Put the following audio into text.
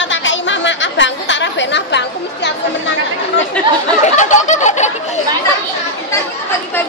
Tak kei mama abangku, tak rabekno abangku mesti aku menang terus. Bagi-bagi.